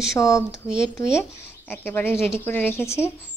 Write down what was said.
সব ধুয়ে টুয়ে একেবারে রেডি করে রেখেছি।